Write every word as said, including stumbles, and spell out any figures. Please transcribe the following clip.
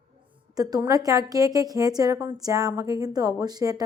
তো তোমরা কে কে খেয়েছো এরকম চা আমাকে কিন্তু অবশ্যই একটা।